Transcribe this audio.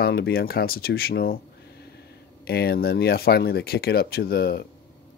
To be unconstitutional. And then, yeah, finally they kick it up to the